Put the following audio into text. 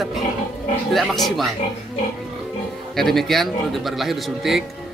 Tapi tidak maksimal. Ya demikian, baru lahir disuntik.